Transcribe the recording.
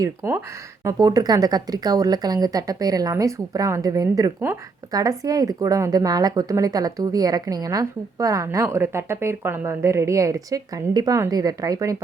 இருக்கும். நம்ம போட்டிருக்க அந்த கத்திரிக்காய், உருளைக்கிழங்கு, தட்டைப்பயிறு எல்லாமே சூப்பராக வந்து வெந்திருக்கும். கடைசியாக இது கூட வந்து மேலே கொத்தமல்லி தழை தூவி இறக்குனீங்கன்னா சூப்பரான ஒரு தட்டைப்பயிர் குழம்பு வந்து ரெடி ஆயிடுச்சு. கண்டிப்பாக வந்து இதை ட்ரை பண்ணி.